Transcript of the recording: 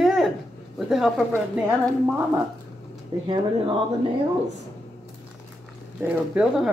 Did with the help of her Nana and Mama. They hammered in all the nails. They were building a